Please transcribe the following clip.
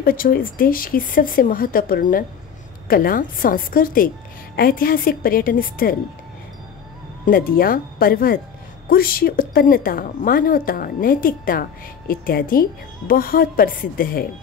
बच्चों, इस देश की सबसे महत्वपूर्ण कला, सांस्कृतिक, ऐतिहासिक पर्यटन स्थल, नदियाँ, पर्वत, कृषि उत्पन्नता, मानवता, नैतिकता इत्यादि बहुत प्रसिद्ध है।